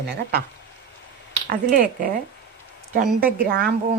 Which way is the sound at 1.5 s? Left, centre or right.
Right.